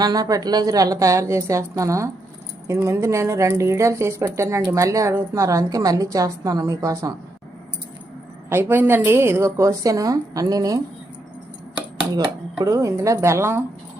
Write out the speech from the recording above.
Banana fertiliser ఎలా తయారు చేసేస్తున్నాను. ఇది ముందు నేను 2 వీడియోలు చేసి పెట్టానండి, మళ్ళీ అడుగుతున్నారు, అందుకే మళ్ళీ చేస్తున్నాను మీకోసం. అయిపోయిందండి. ఇదిగో కోసాను అన్నీని. ఇదిగో ఇప్పుడు ఇందులో బెల్లం.